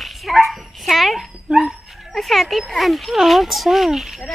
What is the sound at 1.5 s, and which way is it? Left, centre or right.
Dog, centre.